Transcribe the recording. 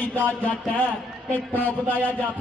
دا جٹ اے کہ ٹاپ the آ جاپھی۔